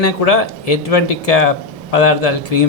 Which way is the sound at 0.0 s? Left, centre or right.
Left.